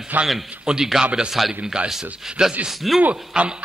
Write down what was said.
Empfangen und die Gabe des Heiligen Geistes. Das ist nur am